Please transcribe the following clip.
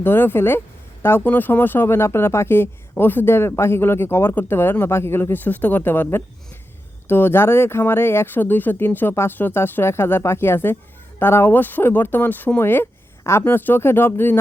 ধরেও ফেলে, তাও কোনো সমস্যা হবে না। আপনারা পাখি ওষুধ দিয়ে পাখিগুলোকে কভার করতে পারবেন বা পাখিগুলোকে সুস্থ করতে পারবেন। তো যারা খামারে 100, 200, 300, 500, 400, 1000 পাখি আছে, তারা অবশ্যই বর্তমান সময়ে আপনার চোখে ড্রপ যদি